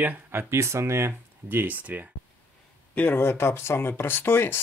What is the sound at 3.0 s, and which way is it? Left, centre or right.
Speech, left.